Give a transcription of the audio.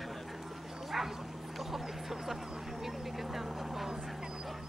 Så förstår vi vart de ska liksom. Så att vi inte lyckas ändå ta oss.